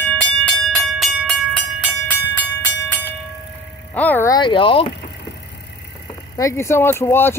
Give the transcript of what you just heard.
All right, y'all. Thank you so much for watching.